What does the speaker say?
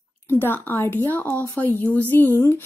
The idea of using